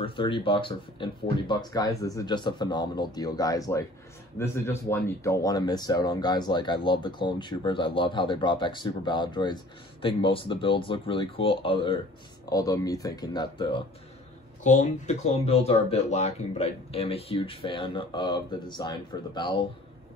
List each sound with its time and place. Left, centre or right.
0.0 s speech: left
14.6 s speech: left